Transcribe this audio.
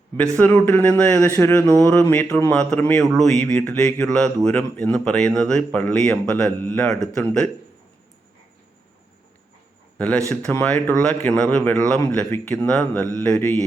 Bus റൂട്ടിൽ നിന്ന് ഏകദേശം ഒരു 100 മീറ്റർ മാത്രമേ ഉള്ളൂ ഈ വീട്ടിലേക്കുള്ള ദൂരം എന്ന് പറയുന്നത്. പള്ളി, അമ്പലം എല്ലാം അടുത്തുണ്ട്. നല്ല ശുദ്ധമായിട്ടുള്ള കിണർ വെള്ളം ലഭിക്കുന്ന നല്ലൊരു.